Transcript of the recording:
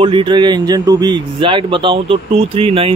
Litre का engine to be exact बताऊं तो 239।